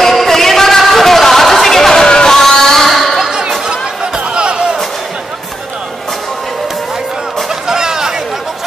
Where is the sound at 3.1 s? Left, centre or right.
Right.